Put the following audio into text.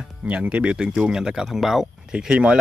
Nhận cái biểu tượng chuông, nhận tất cả thông báo. Thì khi mỗi